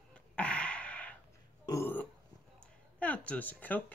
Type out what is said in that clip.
Ah. Ugh. Now it's delicious Coke.